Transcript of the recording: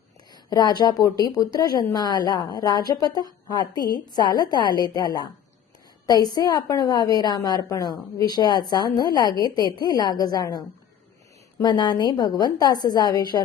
राजापोटी पुत्र जन्मा आला, राजपथ हाती चालत आले त्याला. तैसे आपण व्हावे रामार्पण, विषयाचा न लागे तेथे लाग जाण. मनाने भगवंतास जावे.